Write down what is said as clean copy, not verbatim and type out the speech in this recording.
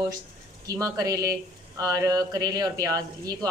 गोश्त, कीमा करेले और करेले और प्याज, ये तो।